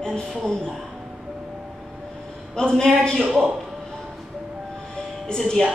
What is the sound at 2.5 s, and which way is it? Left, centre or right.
Speech, centre.